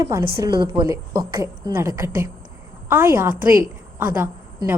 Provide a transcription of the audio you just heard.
മനസ്സിലുള്ളതുപോലെ ഒക്കെ നടക്കട്ടെ. ആ യാത്രയിൽ അതാ.